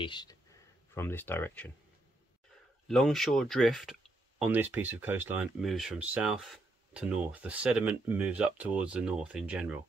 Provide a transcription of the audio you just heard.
East from this direction. Longshore drift on this piece of coastline moves from south to north. The sediment moves up towards the north in general.